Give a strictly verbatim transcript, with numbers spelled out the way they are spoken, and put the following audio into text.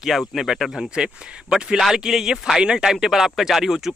किया है उतने बेटर ढंग से। बट फिलहाल के लिए ये final time table आपका जारी हो चुका।